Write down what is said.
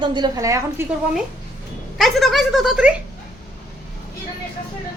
একদম দিল ফেলে। এখন কি করবো আমি? কাইছে তো, কাইছে তো, তাড়াতাড়ি।